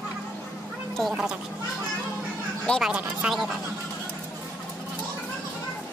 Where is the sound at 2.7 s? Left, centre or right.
Centre.